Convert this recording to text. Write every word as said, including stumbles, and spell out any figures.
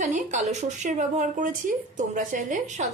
এখানে কালো সর্ষের ব্যবহার করেছি, তোমরা চাইলে সাদা।